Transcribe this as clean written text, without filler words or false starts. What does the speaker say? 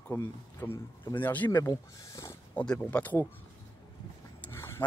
Comme énergie, mais bon, on ne dépend pas trop.